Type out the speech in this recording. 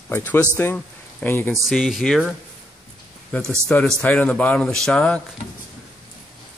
By twisting, and you can see here that the stud is tight on the bottom of the shock.